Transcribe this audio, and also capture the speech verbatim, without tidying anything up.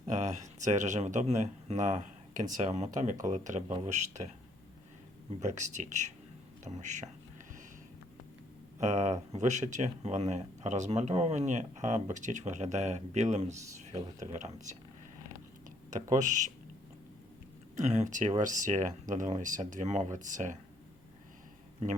Цей режим вдобний на кінцевому етапі, коли треба вишити backstitch, тому що вишиті вони розмальовані, а backstitch виглядає білим з фіолетової рамці. Також в цій версії додалися дві мови: це.